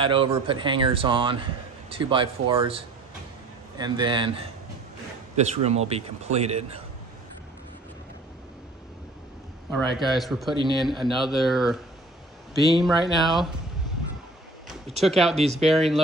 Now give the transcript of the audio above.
That over, put hangers on, 2x4s, and then this room will be completed. All right, guys, we're putting in another beam right now. We took out these bearing